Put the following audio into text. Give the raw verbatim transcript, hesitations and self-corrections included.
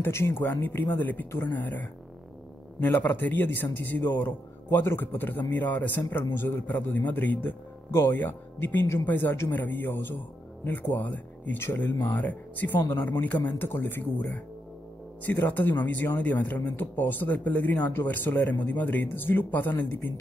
Trentacinque anni prima delle pitture nere. Nella prateria di Sant'Isidoro, quadro che potrete ammirare sempre al Museo del Prado di Madrid, Goya dipinge un paesaggio meraviglioso, nel quale il cielo e il mare si fondono armonicamente con le figure. Si tratta di una visione diametralmente opposta del pellegrinaggio verso l'eremo di Madrid sviluppata nel dipinto.